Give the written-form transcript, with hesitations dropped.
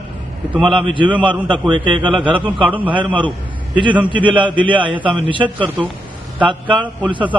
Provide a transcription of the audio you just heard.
की तुम्हाला आम्ही जीवे मारून टाकू, एका एकाला घरातून काढून बाहेर मारू, ही जी धमकी दिली आहे याचा आम्ही निषेध करतो. तात्काळ पोलिसाचा.